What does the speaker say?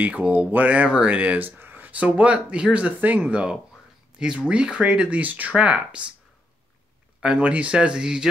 Whatever it is. So here's the thing though. He's recreated these traps. And what he says is he